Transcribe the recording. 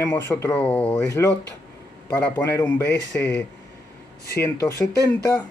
Tenemos otro slot para poner un BS 170.